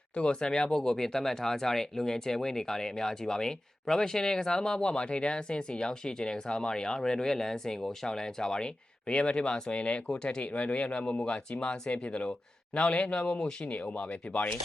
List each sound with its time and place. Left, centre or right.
0.2 s speech: centre